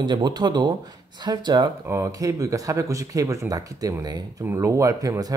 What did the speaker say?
이제 모터도 살짝 KV가 490 kV를 좀 낮기 때문에 좀 low RPM을.